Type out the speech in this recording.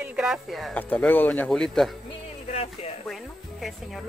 Mil gracias. Hasta luego, doña Julita. Mil gracias. Bueno, que el Señor